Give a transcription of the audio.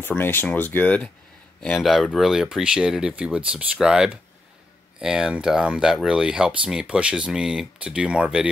Information was good, and I would really appreciate it if you would subscribe, and that really helps me, pushes me to do more videos.